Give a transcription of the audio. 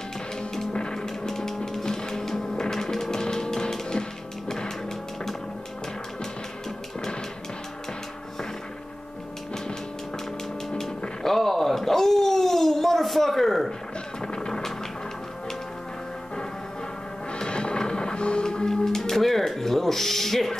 Oh, oh, motherfucker! Come here, you little shit.